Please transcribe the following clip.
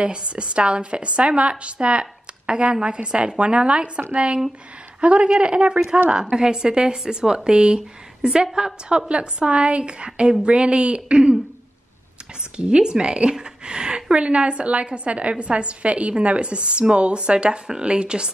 This style and fit so much that, again, like I said, when I like something, I gotta get it in every color. Okay, so this is what the zip up top looks like. A really, excuse me, really nice, like I said, oversized fit, even though it's a small, so definitely just